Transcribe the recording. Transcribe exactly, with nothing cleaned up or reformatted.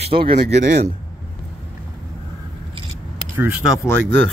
Still gonna get in through stuff like this.